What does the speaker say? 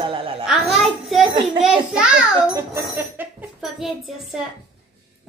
Arrête ça, t'es méchant! C'est pas bien de dire ça.